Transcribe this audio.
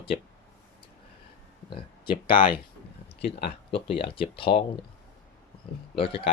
เจ็บ เจ็บกาย คิดอ่ะยกตัวอย่างเจ็บท้องเนี่ย เราจะกลาย